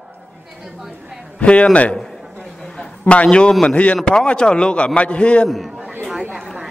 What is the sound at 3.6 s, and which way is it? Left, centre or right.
A man's voice, left.